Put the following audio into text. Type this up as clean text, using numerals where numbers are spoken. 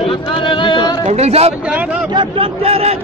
Captain Saheb.